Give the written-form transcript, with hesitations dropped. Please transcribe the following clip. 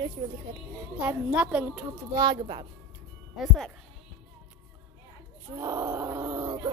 This really quick. I have nothing to vlog about. It's like so.